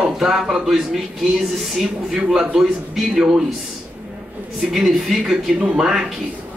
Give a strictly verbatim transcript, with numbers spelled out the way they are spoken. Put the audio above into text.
Voltar para dois mil e quinze, cinco vírgula dois bilhões. Significa que no M A C,